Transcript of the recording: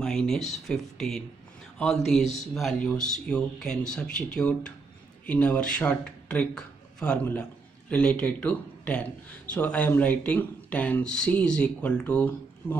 Minus 15. All these values you can substitute in our short trick formula related to tan. So I am writing tan C is equal to